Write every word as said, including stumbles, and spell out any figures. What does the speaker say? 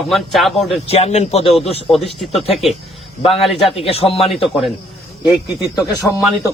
রহমান চা বোর্ডের চেয়ারম্যান পদে অধিষ্ঠিত থেকে বাঙালি জাতিকে সম্মানিত করেন। এই কৃতিত্বকে সম্মানিত।